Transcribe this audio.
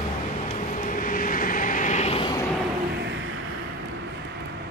(no speech)